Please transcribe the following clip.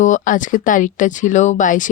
তো আজকের তারিখটা ছিল 22শে।